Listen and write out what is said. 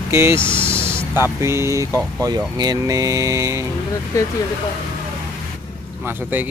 Kis tapi kok koyok ngene. Rede cilik kok. Maksudnya.